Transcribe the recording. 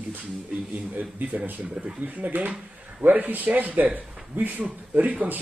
it in Difference and Repetition again, where he says that we should reconsider.